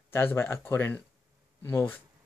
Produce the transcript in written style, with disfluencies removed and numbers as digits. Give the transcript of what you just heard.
That's why I couldn't move.